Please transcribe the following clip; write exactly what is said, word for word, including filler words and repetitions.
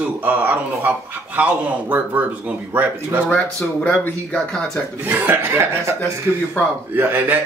Uh, I don't know how how long Verb is gonna be rapping. He's gonna rap to whatever he got contacted for. That, that's that's could be a problem. Yeah, and that.